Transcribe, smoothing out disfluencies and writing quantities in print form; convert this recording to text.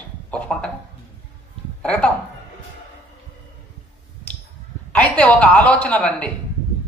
ఒప్పుకుంటారా? తిరుగుతాం. అయితే ఒక ఆలోచన రండి.